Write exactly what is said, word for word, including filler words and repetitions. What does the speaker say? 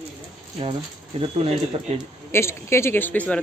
ಯಾವುದು? ಇದು two ninety per K G. ಎಷ್ಟು ಕೆ ಜಿಗೆ ಎಷ್ಟು ಪೀಸ್ ಬರುತ್ತೆ?